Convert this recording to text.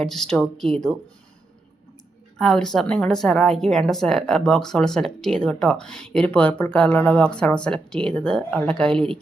Stock ചെയ്തു. ആ ഒരു സമയം കൊണ്ട് സെറായിക്ക് വേണ്ട ബോക്സ് അവൾ സെലക്ട് ചെയ്തു കേട്ടോ. ഈ ഒരു പേർപ്പിൾ കളറിലുള്ള ബോക്സാണ് സെലക്ട് ചെയ്തത്. അവളുടെ കയ്യിലിരിക്കും.